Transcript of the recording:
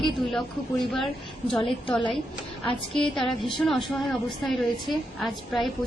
2 লক্ষ পরিবার জলের তলায়। আজকে তারা ভীষণ অসহায় অবস্থায় রয়েছে। আজ প্রায়